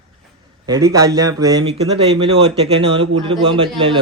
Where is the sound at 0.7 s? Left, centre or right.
Centre.